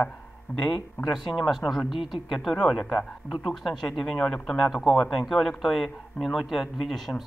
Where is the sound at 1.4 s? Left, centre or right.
Centre.